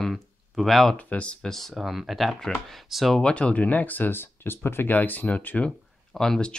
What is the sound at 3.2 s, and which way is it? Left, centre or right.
Speech, left.